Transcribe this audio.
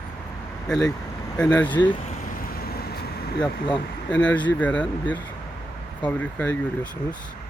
Enerji yapılan, enerji veren bir fabrikayı görüyorsunuz.